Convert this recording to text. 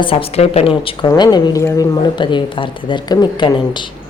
Subscribe பண்ணி வச்சுக்கோங்க. இந்த வீடியோவின் முழு பதிவை பார்த்ததற்கு மிக்க நன்றி.